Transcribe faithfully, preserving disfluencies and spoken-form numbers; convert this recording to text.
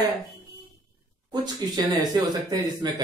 कुछ क्वेश्चन ऐसे हो सकते हैं जिसमें।